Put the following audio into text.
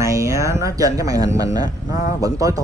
Này á, nó trên cái màn hình mình á, nó vẫn tối.